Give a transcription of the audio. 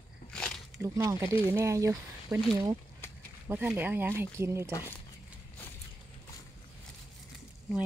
ลูกน้องก็ดื้อแน่อยู่ เพิ่นหิว บ่ทันได้เอาหยังให้กินอยู่จ้ะ